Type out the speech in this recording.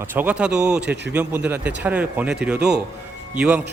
저 같아도 제 주변 분들한테 차를 권해드려도 이왕.